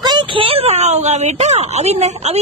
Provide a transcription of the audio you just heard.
कहीं खेल रहा होगा बेटा, अभी नहीं, अभी।